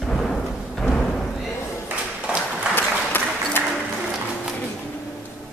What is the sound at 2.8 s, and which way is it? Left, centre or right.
Applause, left.